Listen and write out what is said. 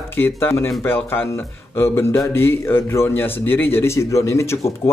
kita menempelkan benda di drone-nya sendiri. Jadi si drone ini cukup kuat.